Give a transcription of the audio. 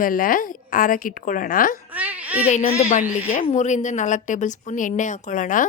ಮೇಲೆ ಆರಕ್ಕೆ ಇಟ್ಕೊಳ್ಳೋಣ. ಈಗ ಇನ್ನೊಂದು ಬಾಣಲಿಗೆ 3ರಿಂದ 4 ಟೇಬಲ್ ಸ್ಪೂನ್ ಎಣ್ಣೆ ಹಾಕೊಳ್ಳೋಣ.